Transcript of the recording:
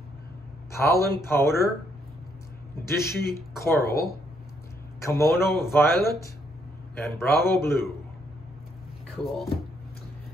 Pollen Powder, Dishy Coral, Kimono Violet, and Bravo Blue. Cool.